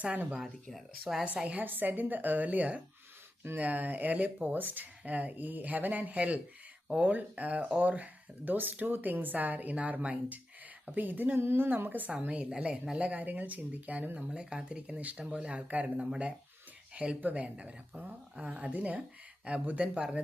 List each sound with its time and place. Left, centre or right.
0.0 s speech: right
0.3 s speech: centre
1.5 s speech: right
12.1 s speech: right
13.0 s speech: right
17.2 s speech: right